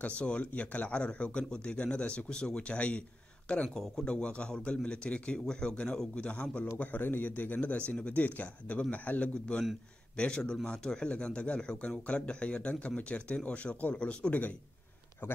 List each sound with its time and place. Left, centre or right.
0.0 s speech: left
3.6 s speech: centre
4.0 s a man's voice: centre
15.2 s speech: left